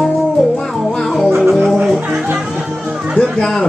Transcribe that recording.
Wow, wow. Them kind of.